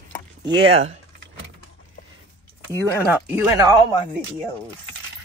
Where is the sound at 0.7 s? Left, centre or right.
Centre.